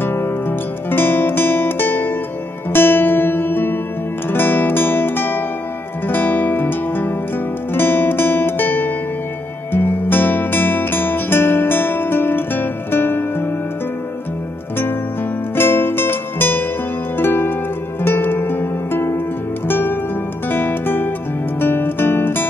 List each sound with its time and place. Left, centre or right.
0.0 s music: left
7.7 s guitar: left
9.7 s music: left
15.5 s music: left